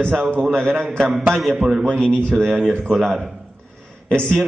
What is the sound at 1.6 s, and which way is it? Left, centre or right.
Speech, centre.